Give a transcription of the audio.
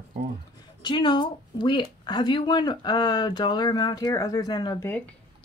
Four. Do you know, have you won a dollar amount here other than a big?